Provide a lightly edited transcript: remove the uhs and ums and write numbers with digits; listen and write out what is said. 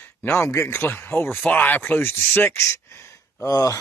Now I'm getting over 5, close to 6.